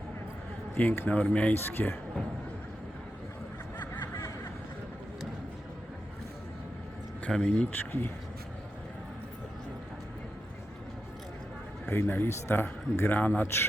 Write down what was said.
Piękne ormiańskie kamieniczki. Piękna lista, granat.